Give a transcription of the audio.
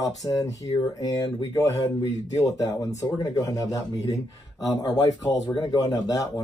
Drops in here, and we go ahead and we deal with that one. So we're going to go ahead and have that meeting. Our wife calls. We're going to go ahead and have that one.